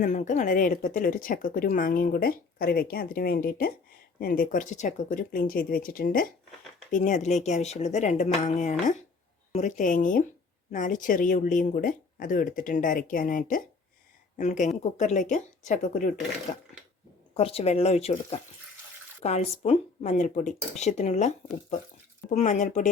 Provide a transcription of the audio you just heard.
നമുക്ക് വളരെ എളുപ്പത്തിൽ ഒരു ചക്കക്കുരു മാങ്ങയും കൂടെ കറി വയ്ക്കാം. അതിന് വേണ്ടിയിട്ട് ഞാൻ കുറച്ച് ചക്കക്കുരു ക്ലീൻ ചെയ്ത് വെച്ചിട്ടുണ്ട്. പിന്നെ അതിലേക്ക് ആവശ്യമുള്ളത് 2 മാങ്ങയാണ്. മുറി തേങ്ങയും 4 ചെറിയ ഉള്ളിയും കൂടെ അതും എടുത്തിട്ടുണ്ട് അരയ്ക്കാനായിട്ട്. നമുക്ക് കുക്കറിലേക്ക് ചക്കക്കുരു ഇട്ട് കൊടുക്കാം. കുറച്ച് വെള്ളം ഒഴിച്ച് കൊടുക്കാം. 1/4 സ്പൂൺ മഞ്ഞൾപ്പൊടി, ആവശ്യത്തിനുള്ള ഉപ്പ്. ഉപ്പും മഞ്ഞൾപ്പൊടി.